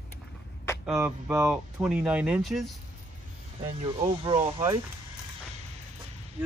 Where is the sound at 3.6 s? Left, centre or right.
Centre.